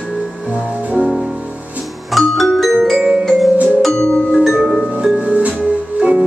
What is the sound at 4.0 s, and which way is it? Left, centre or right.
Music, centre.